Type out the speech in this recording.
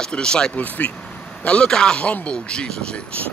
The disciples' feet. Now look how humble Jesus is.